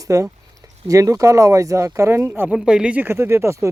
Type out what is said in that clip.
झेंडू का लावायचा? कारण आपण पहिली जी खतं देत असतो.